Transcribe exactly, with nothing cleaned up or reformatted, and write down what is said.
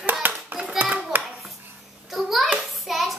With their wife. The wife said,